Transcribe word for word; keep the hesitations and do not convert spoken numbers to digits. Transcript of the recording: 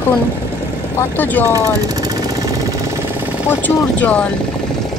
দেখুন কত জল, প্রচুর জল।